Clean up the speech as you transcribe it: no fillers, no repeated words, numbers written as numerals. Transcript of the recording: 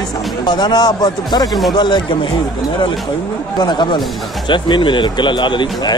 ده أنا بترك الموضوع للجماهير، الجماهير اللي تقيمني أنا غبي ولا مش غبي. شايف مين من الرجالة اللي قاعدة دي؟